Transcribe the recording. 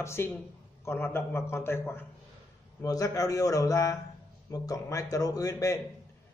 Sim còn hoạt động và còn tài khoản, một jack audio đầu ra, một cổng micro USB.